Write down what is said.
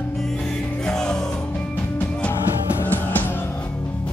Me go.